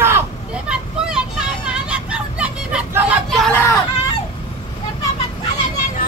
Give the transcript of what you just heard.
నీ బతుకు ఎట్లా? నా లెక్క ఉంటే నీ బతుకు ఎట్లా బతకాలి? ఎట్లా బతకాలి నేను?